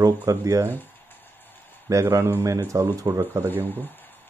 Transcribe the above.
Drop कर दिया है। बैकग्राउंड में मैंने चालू छोड़ रखा था गेम को।